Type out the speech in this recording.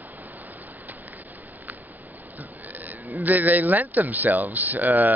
They lent themselves.